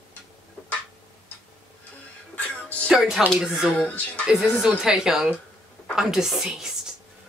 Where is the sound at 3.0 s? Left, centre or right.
Centre.